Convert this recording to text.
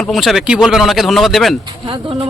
পৌঁছাবে, কি বলবেন ওনাকে? ধন্যবাদ দেবেন? হ্যাঁ, ধন্যবাদ।